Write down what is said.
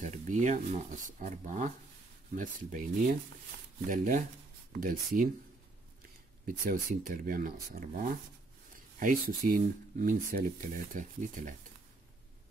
تربيع ناقص 4 مثل بينيا دالة د س بتساوي س تربيع ناقص 4، حيث س من سالب 3 ل3.